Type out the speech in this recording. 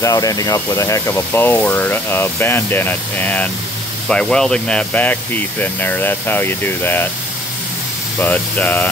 Without ending up with a heck of a bow or a bend in it. And by welding that back piece in there, that's how you do that. But